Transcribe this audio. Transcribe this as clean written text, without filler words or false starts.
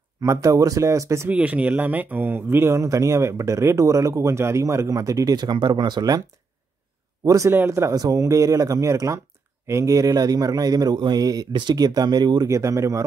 மற்ற ஒரு சில ஸ்பெசிஃபிகேஷன் எல்லாமே வீடியோன்னு தனியாகவே, பட் ரேட்டு ஓரளவுக்கு கொஞ்சம் அதிகமாக இருக்குது மற்ற டிடிஹெச்சை கம்பேர் பண்ண சொல்ல. ஒரு சில இடத்துல ஸோ உங்கள் ஏரியாவில் கம்மியாக இருக்கலாம், எங்கள் ஏரியாவில் அதிகமாக இருக்கலாம். இதேமாதிரி டிஸ்ட்ரிக் ஏற்ற மாரி ஊருக்கு ஏற்ற மாதிரி மாறும்.